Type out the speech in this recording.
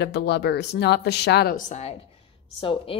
Of the lubbers, not the shadow side. So